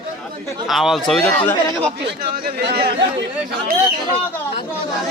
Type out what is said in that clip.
আওয়াল ছবি যাচ্ছে।